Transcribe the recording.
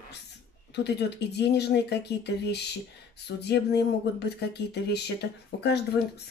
Тут идет и денежные какие-то вещи, судебные могут быть какие-то вещи. Это у каждого.